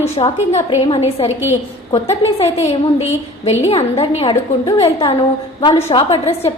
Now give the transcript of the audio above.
Shocking గా ప్రేమ్ అనేసరికి, కొత్త ప్లేస్ అయితే ఏముంది, వెళ్ళి అందరినీ అడుక్కుంటూ వెళ్తాను, వాళ్ళు షాప్ అడ్రస్.